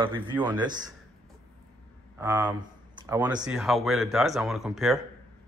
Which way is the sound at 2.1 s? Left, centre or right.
Centre.